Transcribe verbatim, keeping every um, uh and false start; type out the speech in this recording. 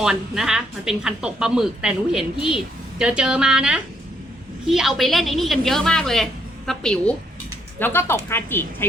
อนนะคะ มันเป็นคันตกปลาหมึกแต่หนูเห็นที่เจอเจอมานะ ที่เอาไปเล่นไอ้นี่กันเยอะมากเลยสปิว แล้วก็ตกฮาจิใช้